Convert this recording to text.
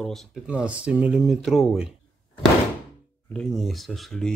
15-миллиметровый. Линии сошли.